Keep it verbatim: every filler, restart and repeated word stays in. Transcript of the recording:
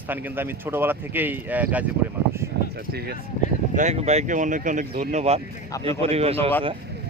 কিন্তু আমি ছোটবেলা থেকেই আহ, গাজীপুরের মানুষ। আচ্ছা, ঠিক আছে। যাই হোক, ভাইকে অনেক অনেক ধন্যবাদ। আপনাকে অনেক ধন্যবাদ। পরিবেশ আছে।